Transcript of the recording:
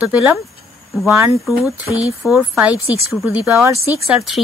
পেলাম? 1 2 3 4 5 6, 2 to the power 6 R 3।